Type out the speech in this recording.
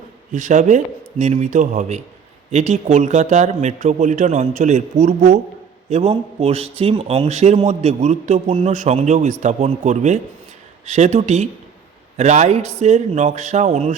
হিসাবে নির্মিত হবে। এটি কলকাতার মেট্রোপলিটন অঞ্চলের পূর্ব এবং পশ্চিম অংশের মধ্যে গুরুত্বপূর্ণ সংযোগ স্থাপন করবে। সেতুটি রাইটসের নকশা।